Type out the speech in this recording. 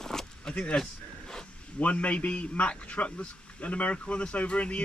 I think there's one maybe Mack truck that's an American one that's over in the